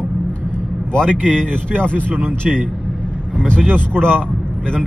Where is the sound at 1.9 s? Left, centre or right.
Right.